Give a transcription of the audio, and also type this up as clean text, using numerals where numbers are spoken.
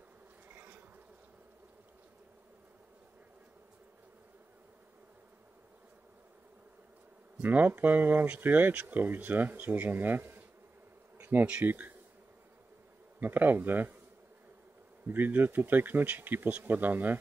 No, powiem wam, że tu jajeczko widzę złożone. Knocik. Naprawdę. Widzę tutaj knociki poskładane.